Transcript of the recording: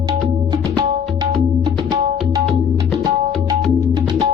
(no speech)